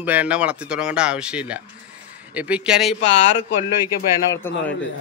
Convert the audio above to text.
ബേണിനെ വളർത്തി തുടങ്ങേണ്ട ആവശ്യമില്ല. ഇപ്പം ഇക്കാണെങ്കിൽ ഇപ്പം 6 കൊല്ലം ഇക്ക ബേണ വളർത്താൻ തുടങ്ങിയിട്ട്.